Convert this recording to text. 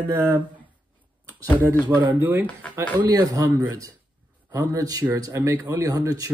And so that is what I'm doing. I only have 100 shirts. I make only 100 shirts.